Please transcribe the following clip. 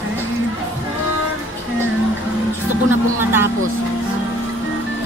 Gusto ko na pong matapos.